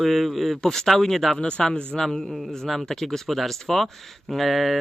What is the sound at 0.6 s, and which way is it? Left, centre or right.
Speech, centre.